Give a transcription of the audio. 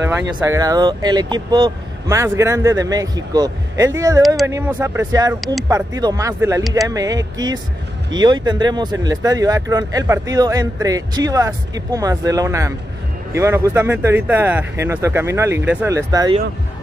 Rebaño Sagrado, el equipo más grande de México. El día de hoy venimos a apreciar un partido más de la Liga MX y hoy tendremos en el Estadio Akron el partido entre Chivas y Pumas de la UNAM. Y bueno, justamente ahorita en nuestro camino al ingreso del estadio,